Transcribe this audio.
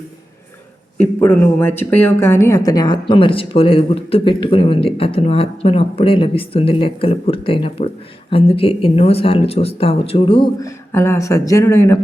ఇప్పుడు నువ్వు మర్చిపోయావు, కానీ అతని ఆత్మ మర్చిపోలేదు, గుర్తు పెట్టుకుని ఉంది. అతను ఆత్మను అప్పుడే లభిస్తుంది లెక్కలు పూర్తయినప్పుడు. అందుకే ఎన్నోసార్లు చూస్తావు చూడు, అలా సజ్జనుడైన.